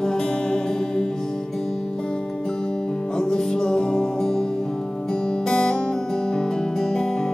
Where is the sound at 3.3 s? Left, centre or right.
Centre.